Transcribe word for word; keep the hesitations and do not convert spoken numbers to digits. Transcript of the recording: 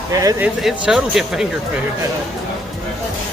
Yeah, it, it's, it's totally a finger food.